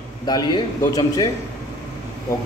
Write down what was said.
डालिए 2 चमचे।